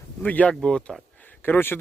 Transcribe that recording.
Ну, як би отак. Коротше.